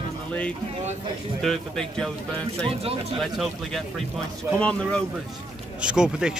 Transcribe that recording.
In the league. Do it for Big Joe's birthday. Let's hopefully get 3 points. Come on, the Rovers. Score prediction.